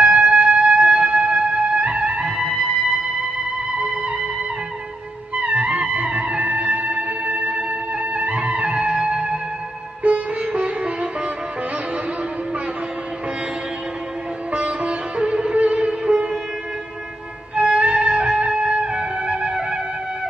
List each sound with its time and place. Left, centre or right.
0.0 s music: centre
5.3 s music: right
14.5 s sitar: right
17.6 s music: right